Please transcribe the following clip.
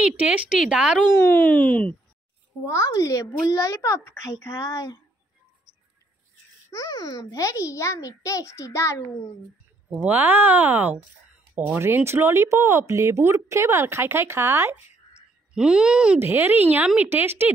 Tasty, দারুণ। Wow, লেবুর lollipop, খাই খাই। Very yummy, tasty, দারুণ। Wow, orange lollipop, লেবুর ফ্লেভার, খাই খাই খাই। Very yummy, tasty.